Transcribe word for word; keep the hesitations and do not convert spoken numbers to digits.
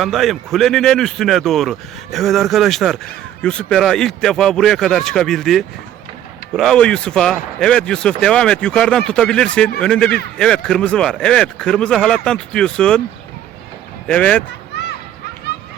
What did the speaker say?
Dayım kulenin en üstüne doğru. Evet arkadaşlar, Yusuf Bera ilk defa buraya kadar çıkabildi. Bravo Yusuf'a. Evet Yusuf, devam et. Yukarıdan tutabilirsin. Önünde bir, evet, kırmızı var. Evet, kırmızı halattan tutuyorsun. Evet.